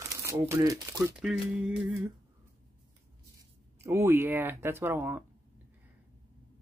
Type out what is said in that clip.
Open it quickly. Oh yeah, that's what I want.